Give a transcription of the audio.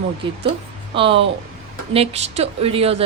ಮುಗೀತು. ನೆಕ್ಸ್ಟ್ ವಿಡಿಯೋದಲ್ಲಿ.